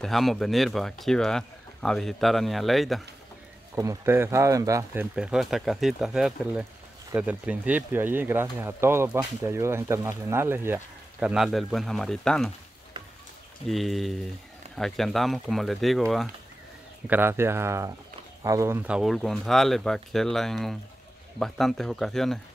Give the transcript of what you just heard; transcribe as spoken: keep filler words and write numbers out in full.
Dejamos venir, va, aquí, va, a visitar a Nia Leida. Como ustedes saben, va, se empezó esta casita a hacérsele desde el principio allí, gracias a todos, va, de ayudas internacionales y a Canal del Buen Samaritano. Y aquí andamos, como les digo, va, gracias a, a don Saúl González, va, que él en un, bastantes ocasiones.